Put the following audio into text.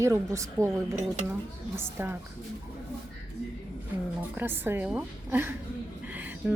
Сіро-бусковий брудно. Ось так. Ну, красиво.